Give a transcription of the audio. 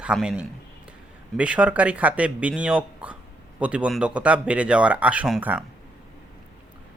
থামেনি। বেসরকারি খাতে বিনিয়োগ প্রতিবন্ধকতা বেড়ে যাওয়ার আশঙ্কা।